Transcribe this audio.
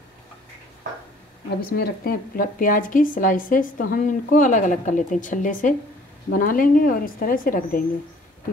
अब इसमें रखते हैं प्याज की स्लाइसेस। तो हम इनको अलग अलग कर लेते हैं, छल्ले से बना लेंगे और इस तरह से रख देंगे।